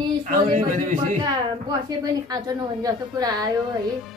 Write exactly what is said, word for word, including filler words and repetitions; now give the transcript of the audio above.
आउने भनेपछि बसे पनि खान्छन् भन्ने जस्तो कुरा आयो है।